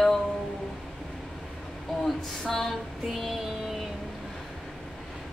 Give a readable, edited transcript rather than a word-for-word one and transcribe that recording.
On something.